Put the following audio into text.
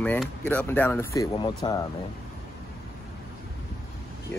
Man. Get up and down in the fit one more time, man.